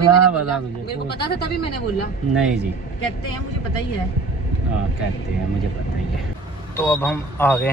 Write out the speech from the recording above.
पता तुझे। मेरे को पता था तभी मैंने बोला। नहीं जी। कहते हैं मुझे पता ही है। हाँ कहते हैं मुझे पता ही है। तो अब हम आ गए।